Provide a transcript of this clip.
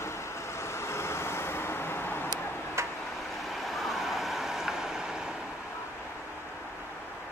(no speech)